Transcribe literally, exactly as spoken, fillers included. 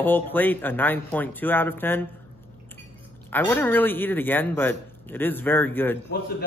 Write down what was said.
Whole plate, a nine point two out of ten. I wouldn't really eat it again, but it is very good. What's the